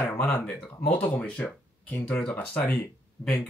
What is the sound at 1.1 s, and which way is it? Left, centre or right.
Speech, centre.